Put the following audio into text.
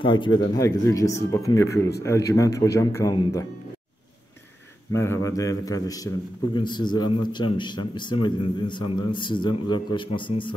Takip eden herkese ücretsiz bakım yapıyoruz. Ercüment Hocam kanalında. Merhaba değerli kardeşlerim. Bugün sizlere anlatacağım işlem istemediğiniz insanların sizden uzaklaşmasını